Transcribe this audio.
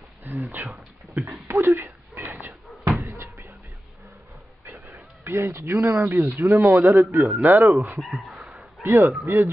اینجا. بودو بیا. بیا اینجا. بیا اینجا. بیا بیا. بیا بیا اینجا. جون من بیا. جون مادرت بیا. نرو. بیا بیا.